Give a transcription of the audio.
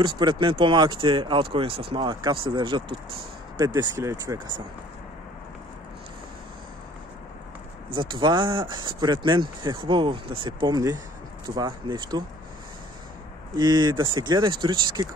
Според мен по-малките алткоини с малък кап се държат от 5-10 хиляди човека само. Затова според мен е хубаво да се помни това нещо и да се гледа исторически.